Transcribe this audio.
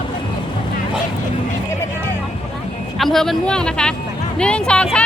อำเภอมันม่วงนะคะ1 2 3